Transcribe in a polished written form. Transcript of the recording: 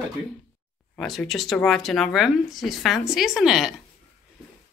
Right, so we've just arrived in our room. This is fancy, isn't it?